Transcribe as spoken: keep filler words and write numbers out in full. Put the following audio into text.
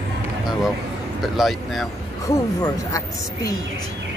Oh well, a bit late now. Hoovered at speed.